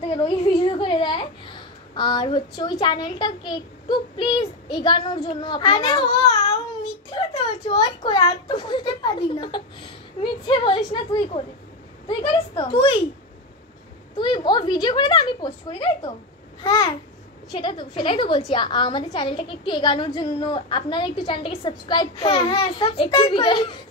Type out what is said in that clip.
গেলে ওই ভিডিও করে দেয়। আর হচ্ছে ওই চ্যানেলটাকে একটু প্লিজ এগানোর জন্য আপনারা। আরে ও মিথ্যে কথা বলছে, ওই করে, আমি তো করতে পারি না। মিথ্যে বলিস না, তুই করিস, তুই করিস তো। তুই ও ভিডিও করে দেয়, আমি পোস্ট করি, তাই তো? হ্যাঁ। সেটাই তো বলছি, আমাদের চ্যানেলটাকে একটু এগানোর জন্য আপনারা একটু চ্যানেলটাকে সাবস্ক্রাইব করুন। হ্যাঁ, সাবস্ক্রাইব করুন।